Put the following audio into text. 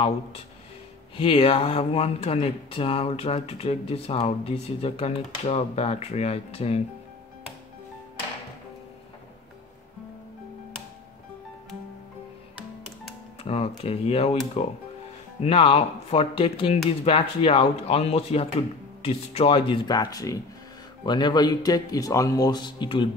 Out. Here I have one connector. I will try to take this out. This is a connector of battery, I think. Okay, here we go. Now for taking this battery out, almost you have to destroy this battery. Whenever you take, it's almost it will